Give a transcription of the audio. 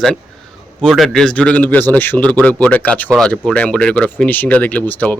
Design. পুরোটা dress জুড়ে কিন্তু বেশ অনেক সুন্দর করে পুরোটা কাজ করা আছে, পুরোটা এমব্রয়ডারি করা, ফিনিশিংটা দেখলে বুঝতে পারবেন।